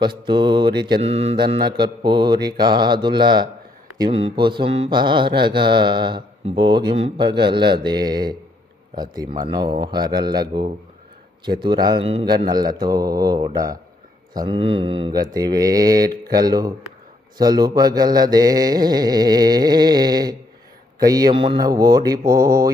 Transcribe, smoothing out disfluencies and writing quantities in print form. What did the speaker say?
కస్తూరి చందన కర్పూరి కాదుల ఇంపు సుంపారగా భోగింపగలదే. అతి మనోహరలగు చతురంగనలతోడ సంగతి వేట్కలు సలుపగలదే. కయ్యమున ఓడిపోయి.